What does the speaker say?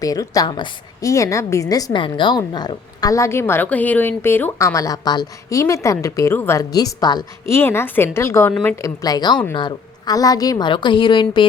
పేరు థామస్. ఈయన బిజినెస్ మ్యాన్గా ఉన్నారు. అలాగే మరొక హీరోయిన్ పేరు అమలా పాల్. ఈమె తండ్రి పేరు వర్గీస్ పాల్. ఈయన సెంట్రల్ గవర్నమెంట్ ఎంప్లాయ్గా ఉన్నారు. అలాగే మరొక హీరోయిన్ పేరు.